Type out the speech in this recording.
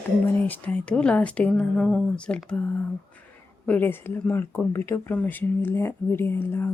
ತುಂಬಾ ಇಷ್ಟ ಆಯಿತು. ಲಾಸ್ಟಿಗೆ ನಾನು ಸ್ವಲ್ಪ ವೀಡಿಯೋಸ್ ಎಲ್ಲ ಮಾಡ್ಕೊಂಡ್ಬಿಟ್ಟು ಪ್ರಮೋಷನ್ ವೀಡಿಯೋ ಎಲ್ಲ.